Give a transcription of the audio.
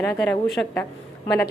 करावू शकता. मनात.